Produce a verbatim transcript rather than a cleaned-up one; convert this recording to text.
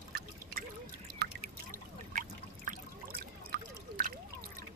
(no speech)